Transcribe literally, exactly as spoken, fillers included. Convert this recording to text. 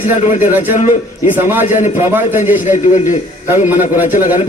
చేసినటువంటి రచనలు ఈ సమాజాన్ని ప్రభావితం చేసినటువంటి కవి మనకు రచనలు కనిపి.